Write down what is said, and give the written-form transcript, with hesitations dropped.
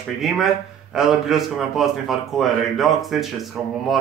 Shpjegime, edhe plus kom me pas një farë kohë relaksi që s'kom mu marrë.